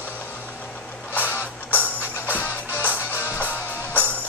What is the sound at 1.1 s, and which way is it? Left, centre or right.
Music, left.